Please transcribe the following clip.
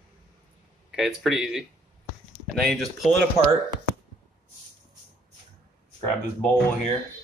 Okay, it's pretty easy. And then you just pull it apart. Grab this bowl here.